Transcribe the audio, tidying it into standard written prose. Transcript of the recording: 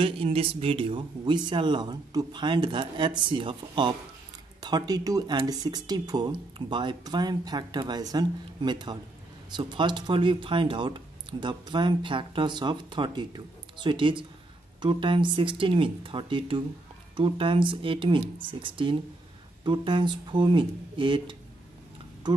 In this video, we shall learn to find the HCF of 32 and 64 by prime factorization method. So first of all, we find out the prime factors of 32. So it is 2 times 16 mean 32, 2 times 8 mean 16, 2 times 4 mean 8, 2